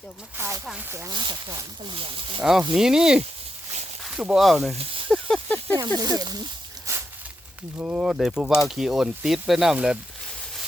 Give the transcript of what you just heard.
เดี๋ยวมาถ่ายทางแสงมันสะท้อนมันก็เหลือง เอานี่นี่คือบ่เอาเนี่ย แนมบ่เห็น โอ้ได้ผู้บ่าวขี่โอนติดไปนำแล้ว